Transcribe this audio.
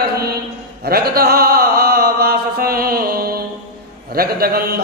रक्तः वाससं रक्तगन्ध।